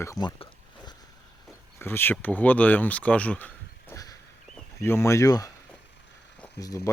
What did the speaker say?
Хмарка. Короче, погода, я вам скажу, ё-моё. Ось.